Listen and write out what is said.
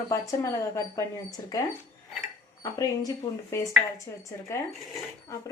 பச்சை மிளகாய் கட் பண்ணி வச்சுருக்கேன். அப்புறம் இஞ்சி பூண்டு பேஸ்ட் அரைச்சி வச்சுருக்கேன். அப்புறம்.